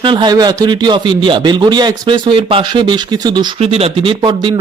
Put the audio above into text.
Highway Authority of India Belgharia এক্সপ্রেসওয়ের পাশে বেশ কিছু দুষ্কৃতীরা দিনের পর দিন।